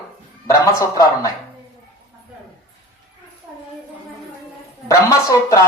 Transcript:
బ్రహ్మసూత్రాలు ఉన్నాయి. బ్రహ్మసూత్రాలు.